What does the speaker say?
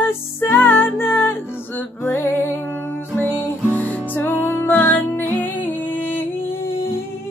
Sadness that brings me to my knees.